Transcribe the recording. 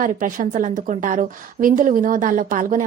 వారి ప్రశంసలు అందుకుంటారు. విందులు వినోదాల్లో పాల్గొనే